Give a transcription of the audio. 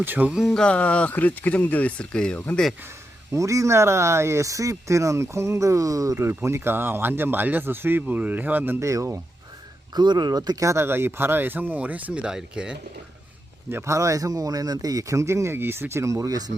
적은가 그 정도였을 거예요. 근데 우리나라에 수입되는 콩들을 보니까 완전 말려서 수입을 해왔는데요. 그거를 어떻게 하다가 이 발화에 성공을 했습니다. 이렇게 이제 발화에 성공을 했는데 이게 경쟁력이 있을지는 모르겠습니다.